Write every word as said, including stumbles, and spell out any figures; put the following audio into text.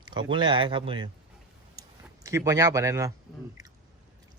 ขอบคุณหลายๆครับมื้อนี้ คลิปบ่ยาวปานนั้นเนาะ อืม